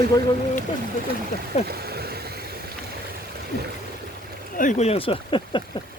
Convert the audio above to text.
아이고, 아이고, 아이고, 떨어진다, 떨어진다. 아이고, 양수.